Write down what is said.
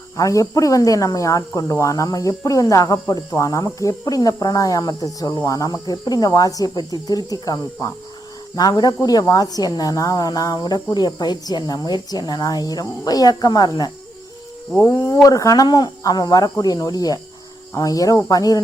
அவன் எப்படி வந்து நம்மை ஆட்கொண்டுவான், நம்ம எப்படி வந்து அகப்படுத்துவான், நமக்கு எப்படி இந்த பிராணாயாமத்தை சொல்லுவான், நமக்கு எப்படி இந்த வாசியை பற்றி திருத்தி காமிப்பான், நான் விடக்கூடிய வாசி என்ன, நான் விடக்கூடிய பயிற்சி என்ன, முயற்சி என்ன. நான் ரொம்ப ஏக்கமாக இருந்தேன். ஒவ்வொரு கணமும் அவன் வரக்கூடிய நொடியை, அவன் இரவு 12.